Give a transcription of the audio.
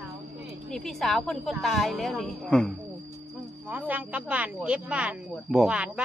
นี่พี่สาวเพิ่นก็ตายแล้วนี่ หมอสั่งกลับบ้านเก็บบ้าน บ่ กวาดบ้าน